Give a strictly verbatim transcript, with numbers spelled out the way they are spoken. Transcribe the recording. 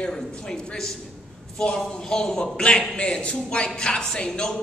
In Point Richmond. Far from home, a black man, two white cops ain't no.